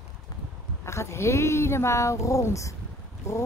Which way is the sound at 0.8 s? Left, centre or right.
Left.